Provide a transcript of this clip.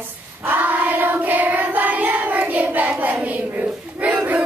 I don't care if I never get back. Let me root, root, root.